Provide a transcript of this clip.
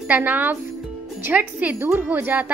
तनाव झट से दूर हो जाता।